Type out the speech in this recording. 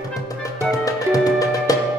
(no speech)